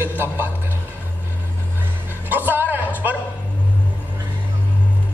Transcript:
तब बात करेंगे। गुस्सा आ रहा है मुझ पर?